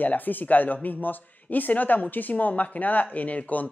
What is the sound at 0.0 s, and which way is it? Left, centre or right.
Speech, left.